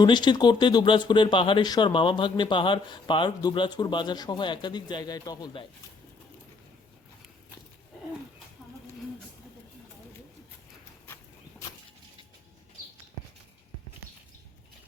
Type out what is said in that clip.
সুনিশ্চিত করতে দুবরাজপুরের পাহাড়েশ্বর, মামাভাগ্নে পাহাড় পার্ক, দুবরাজপুর বাজার সহ একাধিক জায়গায় টহল দেয়।